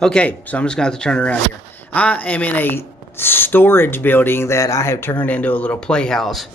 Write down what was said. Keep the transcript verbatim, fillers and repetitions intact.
Okay, so I'm just gonna have to turn around here. I am in a storage building that I have turned into a little playhouse.